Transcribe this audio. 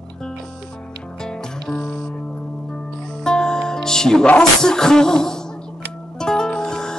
She was the call.